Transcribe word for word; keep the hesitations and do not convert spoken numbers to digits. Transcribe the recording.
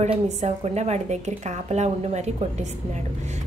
కూడా మిస్ అవ్వకుండా వాడి దగ్గర కాపలా ఉండి మరీ కొట్టిస్తున్నాడు.